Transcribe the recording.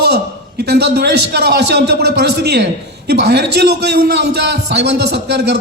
की त्यांचा द्वेष करावा अशी आमच्या पुढे परिस्थिती आहे की बाहेरची लोक येऊन आमच्या साहेबांचा सत्कार करतात.